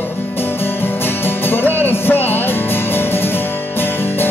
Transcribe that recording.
But out of sight.